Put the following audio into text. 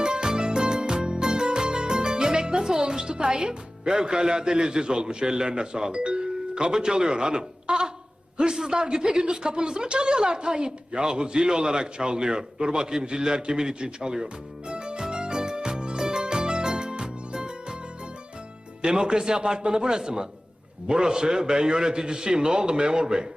Yemek nasıl olmuştu Tayyip? Fevkalade leziz olmuş, ellerine sağlık. Kapı çalıyor hanım. Aa, hırsızlar güpegündüz kapımızı mı çalıyorlar Tayyip? Yahu zil olarak çalınıyor. Dur bakayım ziller kimin için çalıyor. Demokrasi apartmanı burası mı? Burası, ben yöneticisiyim. Ne oldu memur bey?